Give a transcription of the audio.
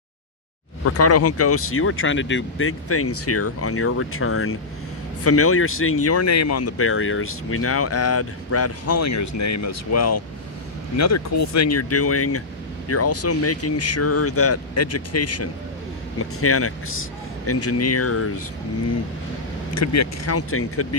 Ricardo Juncos, you are trying to do big things here on your return. Familiar seeing your name on the barriers. We now add Brad Hollinger's name as well. Another cool thing you're doing, you're also making sure that education, mechanics, engineers, could be accounting, could be